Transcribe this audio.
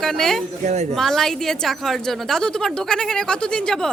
দোকানে মালাই দিয়ে চা খাওয়ার জন্য। দাদু, তোমার দোকান এখানে কতদিন যাব?